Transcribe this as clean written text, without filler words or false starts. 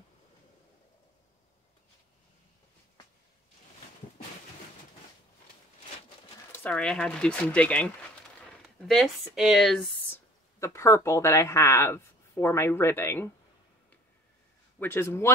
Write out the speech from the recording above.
Sorry, I had to do some digging. This is the purple that I have for my ribbing, which is one